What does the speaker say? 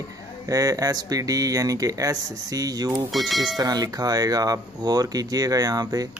SPD यानी कि SCU कुछ इस तरह लिखा आएगा, आप गौर कीजिएगा यहाँ पे।